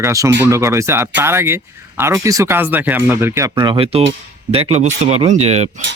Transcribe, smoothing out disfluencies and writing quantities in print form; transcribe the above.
কাজ সম্পূর্ণ করা হয়েছে। আর তার আগে আরো কিছু কাজ দেখে আপনাদেরকে, আপনারা হয়তো দেখলে বুঝতে পারবেন যে।